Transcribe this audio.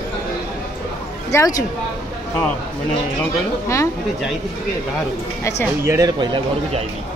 ଯାଉଛୁ? ହଁ, ମାନେ କ'ଣ କହିଲୁ? ହଁ। ମୁଁ ଟିକେ ଯାଇଥିଲି ଟିକେ ବାହାରକୁ। ଆଚ୍ଛା। ଆଉ ଇଆଡ଼େ ପଇଲା, ଘରକୁ ଯାଇନି।